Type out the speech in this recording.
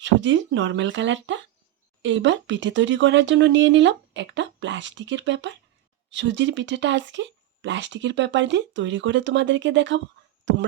সুজির নর্মাল কালারটা। এইবার পিঠে তৈরি করার জন্য নিয়ে নিলাম একটা প্লাস্টিকের পেপার। সুজির পিঠেটা আজকে প্লাস্টিকের পেপার দিয়ে তৈরি করে তোমাদেরকে দেখাবো। তোমরা।